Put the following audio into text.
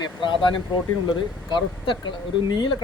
പ്രാധാന്യം പ്രോട്ടീൻ ഉള്ളത് കറുത്ത ഒരു നീല.